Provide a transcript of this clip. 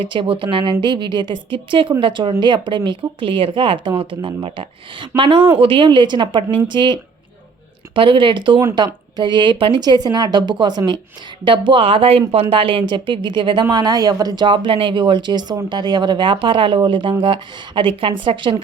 చేయబోతున్నానండి. Video అయితే skip చేయకుండా చూడండి, అప్పుడే మీకు క్లియర్గా అర్థమవుతుందన్నమాట. మనం ఉదయం లేచినప్పటి నుంచి పరుగులెడుతూ ఉంటాం. ఏ పని చేసినా డబ్బు కోసమే, డబ్బు ఆదాయం పొందాలి అని చెప్పి విధ విధమైన ఎవరి జాబ్లు అనేవి వాళ్ళు చేస్తూ ఉంటారు. ఎవరి వ్యాపారాలు విధంగా, అది కన్స్ట్రక్షన్.